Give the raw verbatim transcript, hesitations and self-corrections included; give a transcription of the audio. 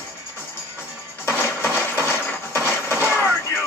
Burn, you